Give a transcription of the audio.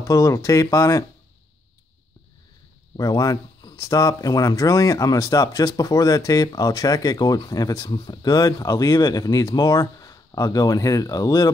Put a little tape on it where I want to stop, and when I'm drilling it, I'm going to stop just before that tape. I'll check it, go, if it's good, I'll leave it. If it needs more, I'll go and hit it a little.